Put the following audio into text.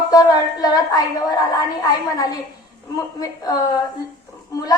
तो लढत आईजवळ आला आणि आई म्हणाली, मुला.